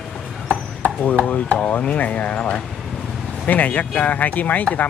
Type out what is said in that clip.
Ui ui trời ơi, miếng này nè các bạn. Miếng này chắc 2 ký mấy chị Tâm.